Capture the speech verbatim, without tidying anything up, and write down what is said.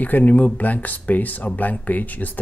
You can remove blank space or blank page. Use